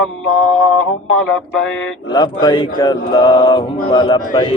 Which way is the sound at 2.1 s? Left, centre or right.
Centre.